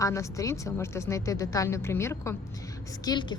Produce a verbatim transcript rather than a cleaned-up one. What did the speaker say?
А на сторінці ви можете знайти детальну примірку, скільки.